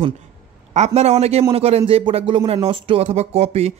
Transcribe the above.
আপনারা অনেকেই মনে করেন যে এই প্রোডাক্টগুলো মনে হয় নষ্ট অথবা কপি।